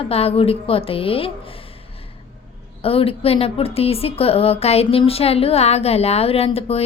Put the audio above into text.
బాగా ఉడికిపోతాయి. ఉడికిపోయినప్పుడు తీసి ఒక 5 నిమిషాలు ఆగాలి. ఆవిరంతా.